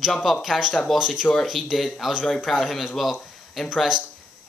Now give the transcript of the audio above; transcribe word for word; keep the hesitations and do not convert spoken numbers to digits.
Jump up, catch that ball, secure it. He did. I was very proud of him as well. Impressed.